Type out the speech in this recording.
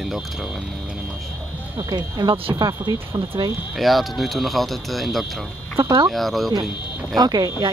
Indoctro en Wennemars. Oké, en wat is je favoriet van de twee? Ja, tot nu toe nog altijd Indoctro. Toch wel? Ja, Royal Dream. Ja. Oké, ja.